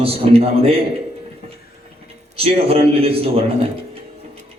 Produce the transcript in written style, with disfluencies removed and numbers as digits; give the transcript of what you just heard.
स्कंधामध्ये चिरहरण लीलेचं वर्णन आहे.